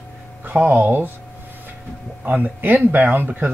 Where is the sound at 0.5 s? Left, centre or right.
Right.